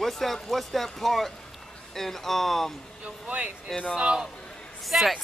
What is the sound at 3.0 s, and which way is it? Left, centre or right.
Speech, right.